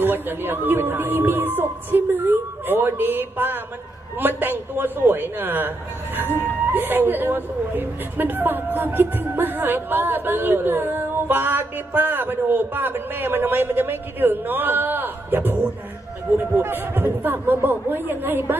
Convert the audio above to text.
ว่าจะเรียกมึงไป อยู่ดีมีสุขใช่ไหม โอ้ดีป้ามันแต่งตัวสวยนะแต่งตัวสวย มันฝากความคิดถึงมาหาป้าบ้างหรือเปล่า ฝากดิป้าปะโถป้าเป็นแม่มันทำไมมันจะไม่คิดถึงเนาะอย่าพูดนะ ไม่พูดไม่พูด มันฝากมาบอกว่ายังไงบ้าง